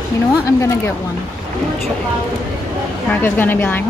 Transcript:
You know what? I'm gonna get one. Marco's gonna be like,